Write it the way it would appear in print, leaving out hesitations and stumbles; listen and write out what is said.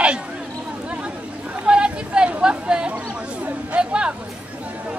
Tukola ki bbeeyi gwaffe? Egwabwe.